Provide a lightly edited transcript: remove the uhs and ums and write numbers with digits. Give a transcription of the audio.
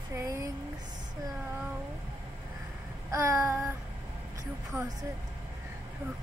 Think so. Can you pause it?